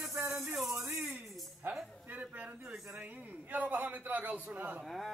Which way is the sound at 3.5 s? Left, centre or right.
Right.